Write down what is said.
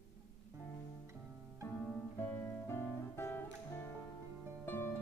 (no speech)